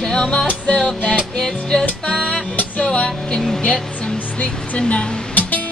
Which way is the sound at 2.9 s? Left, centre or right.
Left.